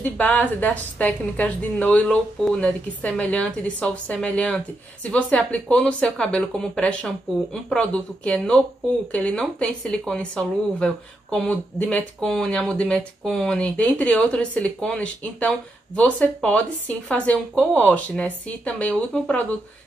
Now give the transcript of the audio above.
De base das técnicas de no e low poo, né, de que semelhante dissolve semelhante. Se você aplicou no seu cabelo como pré-shampoo um produto que é no poo, que ele não tem silicone insolúvel, como dimeticone, amodimeticone, dentre outros silicones, então você pode sim fazer um co-wash, né? Se também o último produto